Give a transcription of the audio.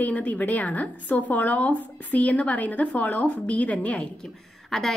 ചെയ്യുന്നത് ഇവിടെയാണ്. So follow of C എന്ന് പറയുന്നത് follow of B തന്നെ ആയിരിക്കും. അതായത്